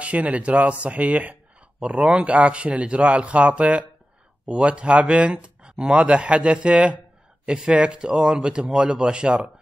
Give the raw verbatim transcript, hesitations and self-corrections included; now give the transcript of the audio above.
الإجراء الصحيح، وال wrong action الإجراء الخاطئ. What happened ماذا حدث، effect on bottom hole pressure.